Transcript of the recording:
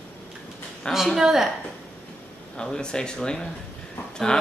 You should know that. I was gonna say Selena.